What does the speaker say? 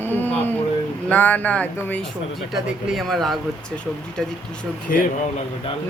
না না, একদম এই সবজিটা দেখলেই আমার রাগ হচ্ছে। সবজিটা যে কি সবজি খেয়ে ভালো লাগবে ডাল।